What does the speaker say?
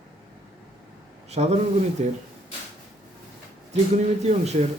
সাধারণ গণিতের ত্রিকোণমিতি অংশের।